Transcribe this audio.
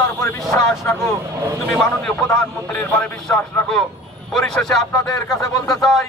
উপরে বিশ্বাস রাখো, তুমি মাননীয় প্রধানমন্ত্রীর উপরে বিশ্বাস রাখো। পরিশেষে আপনাদের কাছে বলতে চাই।